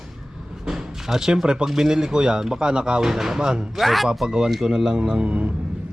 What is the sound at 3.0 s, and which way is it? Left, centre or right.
Speech, centre.